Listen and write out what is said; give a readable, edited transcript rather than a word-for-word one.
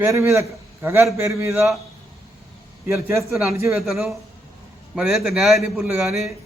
పేరు మీద, కగారు పేరు మీద వీళ్ళు చేస్తున్న అణచివేతను మరి ఏదైతే న్యాయ నిపుణులు కానీ